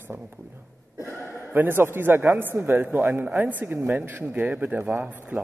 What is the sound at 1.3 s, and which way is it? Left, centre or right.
Speech, right.